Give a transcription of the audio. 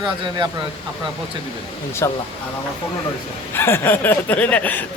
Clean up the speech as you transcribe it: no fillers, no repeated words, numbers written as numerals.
আপনারা আপনারা পৌঁছে দিবেন। ইনশাল্লাহ। আর আমার 15টা হয়েছে।